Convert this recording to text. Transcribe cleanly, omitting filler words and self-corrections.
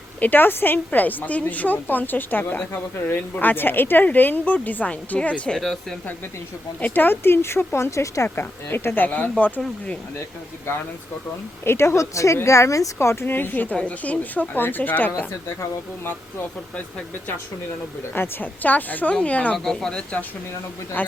এটাও same price, 350 টাকা। দেখাবো একটা রেইনবো। আচ্ছা, এটা রেইনবো ডিজাইন, ঠিক আছে। এটাও সেম থাকবে 350। এটাও 350 টাকা। এটা দেখেন, বটল গ্রিন। আর একটা হচ্ছে গার্মেন্টস কটন। এটা হচ্ছে গার্মেন্টস কটনের ভিতরে 350 টাকা। সেট দেখাবো আপু, মাত্র অফার প্রাইস থাকবে 499 টাকা। আচ্ছা, 499। অফারে 499 টাকা।